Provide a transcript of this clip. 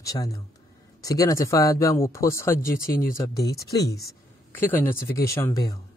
Channel. To get notified when we post hot duty news updates, please click on the notification bell.